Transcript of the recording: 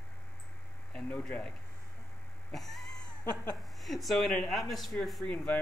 And no drag. So in an atmosphere-free environment,